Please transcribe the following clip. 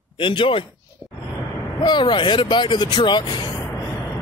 Enjoy. All right, headed back to the truck.